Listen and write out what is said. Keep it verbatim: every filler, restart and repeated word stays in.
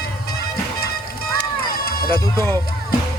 এটা দুটো।